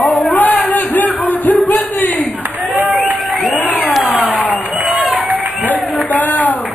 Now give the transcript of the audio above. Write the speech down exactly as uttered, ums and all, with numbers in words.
All right, let's hear it for the two Britneys. Yeah. Take your bow.